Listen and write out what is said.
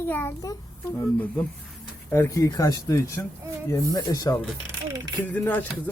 Geldi. Anladım. Erkeği kaçtığı için yerine eş aldık. Evet. Kilidini aç kızım.